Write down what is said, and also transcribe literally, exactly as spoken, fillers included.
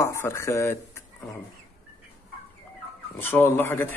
فرخات اهو، ما شاء الله حاجات.